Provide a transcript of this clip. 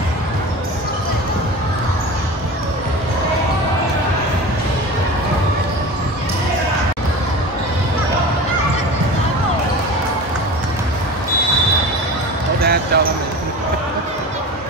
我等下教他们。